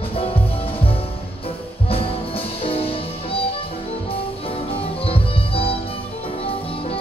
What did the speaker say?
(no speech)